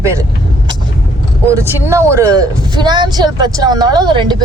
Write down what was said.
பேர். ஒரு சின்ன ஒரு ஃபினான்ஷியல் பிரச்சனை வந்தாலும் அது ரெண்டு.